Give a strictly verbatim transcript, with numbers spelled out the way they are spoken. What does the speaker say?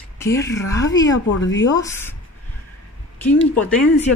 Qué rabia, por Dios. Qué impotencia.